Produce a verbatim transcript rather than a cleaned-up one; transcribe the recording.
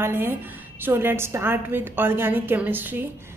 वाले हैं। So let's start with organic chemistry.